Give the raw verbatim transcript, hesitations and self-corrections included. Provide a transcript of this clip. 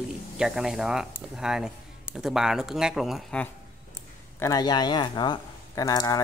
Chặt cái này đó, nước thứ hai này, nước thứ ba nó cứng ngắc luôn á ha. Cái này dài nha, đó, cái này là.